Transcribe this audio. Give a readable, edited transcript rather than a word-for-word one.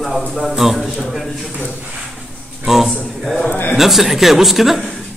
عاوزين بقى الشبكات دي تشوفنا. نفس الحكاية، بص كده.